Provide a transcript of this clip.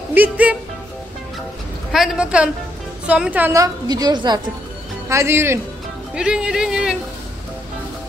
Bitti. Hadi bakalım. Son bir tane daha gidiyoruz artık. Hadi yürüyün. Yürüyün yürüyün yürüyün.